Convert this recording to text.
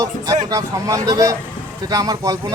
এতটা সম্মান দেবে সেটা আমার কল্পনা।